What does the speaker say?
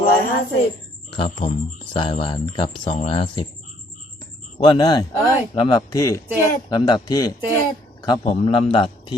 250 ครับผมสายหวานกับ 250ว่าได้ เอ้ย ลำดับที่ 7 ลำดับที่ 7 ครับผมลำดับที่